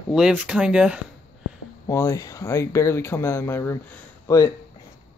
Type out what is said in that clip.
Live, kinda. Well, I barely come out of my room, but.